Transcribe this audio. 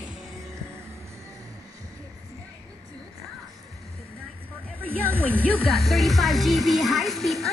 Forever young when you've got 35 GB high-speed.